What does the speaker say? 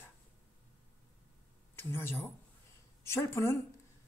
중요하죠. Shelf는.